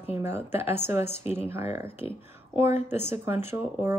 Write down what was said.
About the SOS feeding hierarchy, or the sequential oral.